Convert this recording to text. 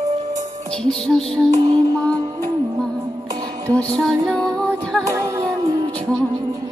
今生生雨茫茫，多少楼台烟雨中。